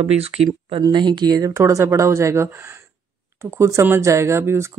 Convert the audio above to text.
अभी उसकी बंद नहीं की है, जब थोड़ा सा बड़ा हो जाएगा तो खुद समझ जाएगा। अभी उसको।